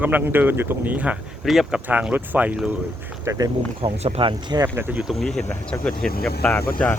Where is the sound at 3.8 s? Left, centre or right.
Right.